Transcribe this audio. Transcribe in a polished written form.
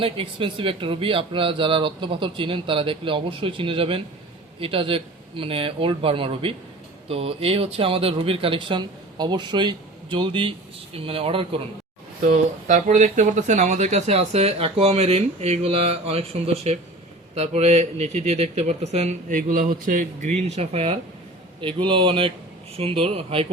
অনেক এক্সপেন্সিভ একটা রুবি। আপনারা যারা রত্নপাথর চিনেন তারা দেখলে অবশ্যই চিনে যাবেন এটা যে মানে ওল্ড বার্মা রুবি। তো এই হচ্ছে আমাদের রুবির কালেকশন। অবশ্যই জলদি মানে অর্ডার করুন। তো তারপরে দেখতে পারতেছেন আমাদের কাছে আছে অ্যাকোয়ামেরিন, এইগুলা অনেক সুন্দর শেপ। তারপরে নিচে দিয়ে দেখতে পারতেছেন এইগুলা হচ্ছে গ্রিন সাফায়ার, এগুলো অনেক সুন্দর হাই।